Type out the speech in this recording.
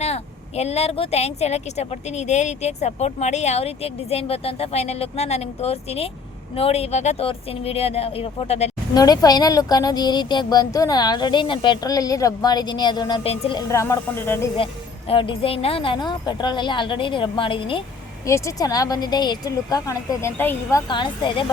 ಎಲ್ಲರಿಗೂ thanks ಹೇಳೋಕ್ಕೆ ಇಷ್ಟಪಡ್ತೀನಿ. ಇದೇ ರೀತಿಯಾಗಿ ಸಪೋರ್ಟ್ ಮಾಡಿ. ಯಾವ ರೀತಿಯಾಗಿ ಡಿಸೈನ್ ಬಂತು ಅಂತ ಫೈನಲ್ ಲುಕ್ನ ನಾನು ನಿಮ್ಗೆ ತೋರಿಸ್ತೀನಿ ನೋಡಿ. ಇವಾಗ ತೋರಿಸ್ತೀನಿ ವಿಡಿಯೋದ, ಇವಾಗ ಫೋಟೋದಲ್ಲಿ ನೋಡಿ. ಫೈನಲ್ ಲುಕ್ ಅನ್ನೋದು ಈ ರೀತಿಯಾಗಿ ಬಂತು. ನಾನು ಆಲ್ರೆಡಿ ಪೆಟ್ರೋಲಲ್ಲಿ ರಬ್ ಮಾಡಿದ್ದೀನಿ. ಅದು ನಾನು ಪೆನ್ಸಿಲ್ ಡ್ರಾ ಮಾಡ್ಕೊಂಡಿರೋ ಡಿಸೈನ್ನ ನಾನು ಪೆಟ್ರೋಲಲ್ಲಿ ಆಲ್ರೆಡಿ ರಬ್ ಮಾಡಿದ್ದೀನಿ. ಎಷ್ಟು ಚೆನ್ನಾಗಿ ಬಂದಿದೆ, ಎಷ್ಟು ಲುಕ್ಕಾಗಿ ಕಾಣಿಸ್ತಾ ಇದೆ ಅಂತ ಇವಾಗ ಕಾಣಿಸ್ತಾ ಇದೆ.